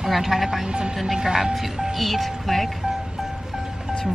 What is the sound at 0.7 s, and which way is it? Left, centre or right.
Speech, right.